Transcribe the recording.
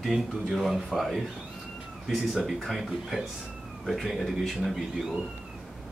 2015. This is a Be Kind to Pets veterinary educational video.